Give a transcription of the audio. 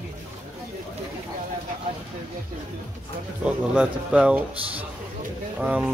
Got the leather belts and